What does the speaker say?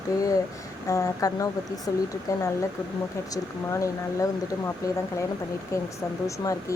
கருணாவை பற்றி சொல்லிகிட்டு இருக்கேன். நல்ல குடும்பம் கிடச்சிருக்குமா, நீ நல்லா வந்துட்டு மாப்பிள்ளையை தான் கல்யாணம் பண்ணியிருக்கேன், எனக்கு சந்தோஷமாக இருக்குது.